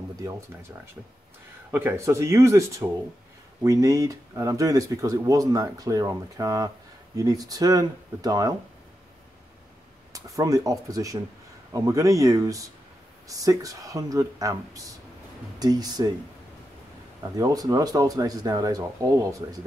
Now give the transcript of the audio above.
With the alternator actually. Okay, so to use this tool, we need, and I'm doing this because it wasn't that clear on the car, you need to turn the dial from the off position, and we're going to use 600 amps DC. And most alternators nowadays, or all alternators